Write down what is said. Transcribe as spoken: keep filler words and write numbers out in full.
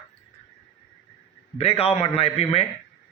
Break ஆக மாட்டேன் எப்பயுமே.